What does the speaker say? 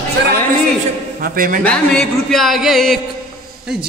आया नहीं। हाँ पेमेंट मैम 1 रुपया आ गया एक।